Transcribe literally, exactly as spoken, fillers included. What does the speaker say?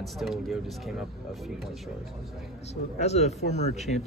Still, you know, just came up a few points short. So as a former champion.